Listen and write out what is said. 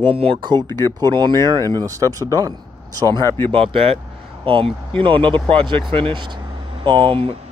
One more coat to get put on there, and then the steps are done. So I'm happy about that. You know, another project finished.